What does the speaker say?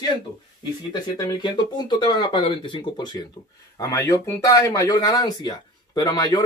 Y si hiciste 7.500 puntos, te van a pagar 25%. A mayor puntaje, mayor ganancia. Pero a mayor